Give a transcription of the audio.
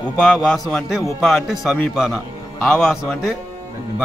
ఉపవాసం అంటే ఉప అంటే సమీపాన, ఆవాసం అంటే.